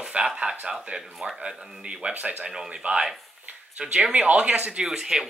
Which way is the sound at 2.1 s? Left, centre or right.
Right.